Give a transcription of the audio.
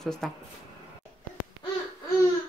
Ăsta.